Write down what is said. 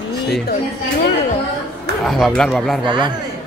Sí. Ah, va a hablar, va a hablar, va a hablar.